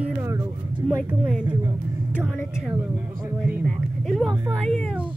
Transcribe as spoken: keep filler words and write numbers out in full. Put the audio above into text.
Leonardo, Michelangelo, Donatello, all the way in the back, and Raphael.